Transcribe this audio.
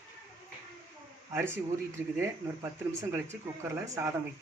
அரிசி ஊறிட்டு இருக்குது. இன்னொரு 10 நிமிஷம் கழித்து குக்கரில் சாதம் வைக்க.